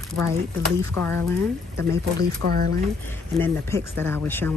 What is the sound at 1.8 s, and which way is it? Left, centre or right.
Speech, right.